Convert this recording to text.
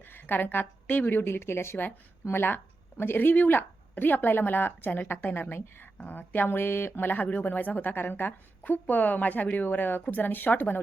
कारण का ते व्हिडिओ डिलीट केल्याशिवाय मला म्हणजे रिव्ह्यूला, रिअप्लायला मला चॅनल टाकता येणार नाही. त्यामुळे मला हा व्हिडिओ बनवायचा होता, कारण का खूप माझ्या व्हिडिओवर खूप जणांनी शॉर्ट बनवले.